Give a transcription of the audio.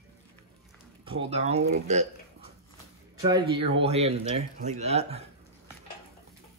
Pull down a little bit. Try to get your whole hand in there, like that.